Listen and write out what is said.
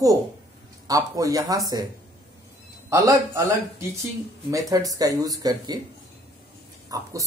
को आपको यहां से अलग अलग टीचिंग मेथड्स का यूज करके आपको।